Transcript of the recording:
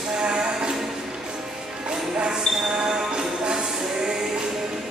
And I smile and I say.